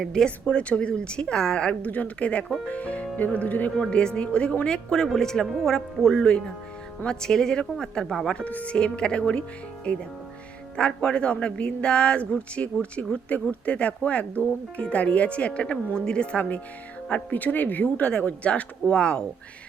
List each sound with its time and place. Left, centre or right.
0.0 s music: centre
0.3 s speech: left
3.8 s music: centre
8.4 s music: left
9.9 s speech: centre
10.8 s music: centre
13.2 s speech: left
17.1 s music: centre
17.3 s speech: left
18.1 s music: left